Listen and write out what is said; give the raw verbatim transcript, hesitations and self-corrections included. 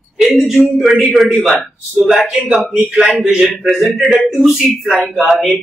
In the June twenty twenty-one, Slovakian company Klein Vision presented a two-seat flying car named